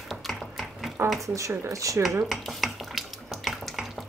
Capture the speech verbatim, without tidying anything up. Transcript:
Altını şöyle açıyorum.